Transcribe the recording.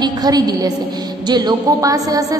ખરીદી લેશે. જે લોકો પાસે હશે.